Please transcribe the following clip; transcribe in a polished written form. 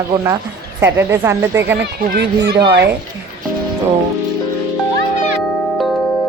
গোনা। Saturday সানডেতে এখানে খুবই ভিড় হয়। তো।